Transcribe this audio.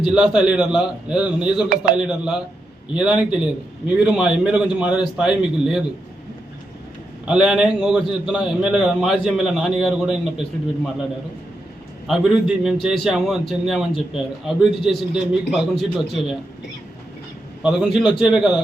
జిల్లా స్థాయి లీడర్లా లేదా నియోజకవర్గ స్థాయి లీడర్లా ఏదానికి తెలియదు. మీరు మా ఎమ్మెల్యే గురించి మాట్లాడే స్థాయి మీకు లేదు. అలానే ఇంకొకటి చెప్తున్నా, ఎమ్మెల్యే గారు, మాజీ ఎమ్మెల్యే నాని గారు కూడా నిన్న ప్రెస్ మీట్ పెట్టి మాట్లాడారు. అభివృద్ధి మేము చేశాము అని చెందామని చెప్పారు. అభివృద్ధి చేసింటే మీకు 11 సీట్లు వచ్చేవే, 11 సీట్లు వచ్చేవే కదా.